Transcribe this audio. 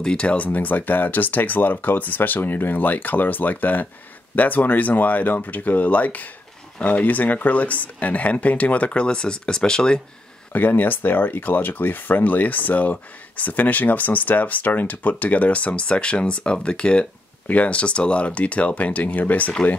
Details and things like that. It just takes a lot of coats, especially when you're doing light colors like that. That's one reason why I don't particularly like using acrylics and hand painting with acrylics especially. Again, yes, they are ecologically friendly, so finishing up some steps, starting to put together some sections of the kit. Again, it's just a lot of detail painting here, basically.